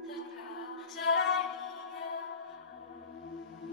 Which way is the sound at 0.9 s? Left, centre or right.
Left.